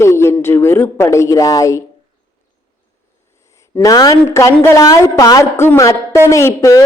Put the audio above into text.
என்று வெறுப்படைகிறாய். நான் கண்களால் பார்க்கும் அத்தனை.